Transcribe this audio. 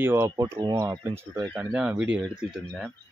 வீடியோவாக போட்டுருவோம் அப்படின்னு சொல்கிறதுக்காண்டி தான் வீடியோ எடுத்துக்கிட்டு இருந்தேன்.